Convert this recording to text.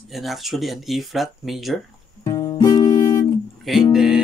And actually an E flat major. Okay, then.